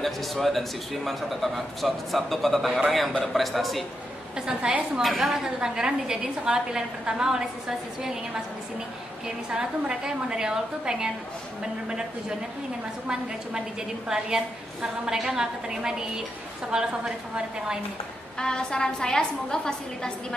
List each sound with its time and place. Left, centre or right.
0.0 s a man's voice: centre
4.5 s a woman's voice: right
9.5 s a woman's voice: centre
14.0 s a woman's voice: centre
18.4 s a woman's voice: centre